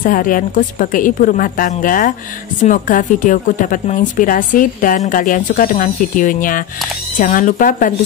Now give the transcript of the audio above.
Seharianku sebagai ibu rumah tangga. Semoga videoku dapat menginspirasi dan kalian suka dengan videonya. Jangan lupa bantu.